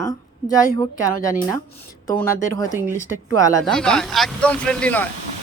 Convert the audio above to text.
যাই হোক, কেন জানি না, তো ওনাদের হয়তো ইংলিশটা একটু আলাদা। একদম ফ্রেন্ডলি নয়।